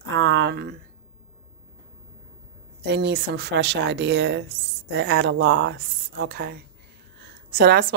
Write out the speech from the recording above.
They need some fresh ideas. They're at a loss. Okay. So that's